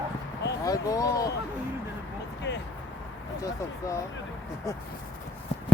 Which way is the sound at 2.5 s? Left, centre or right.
Left.